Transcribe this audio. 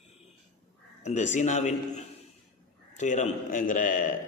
இந்த சீனாவின் துயரம் என்கிற.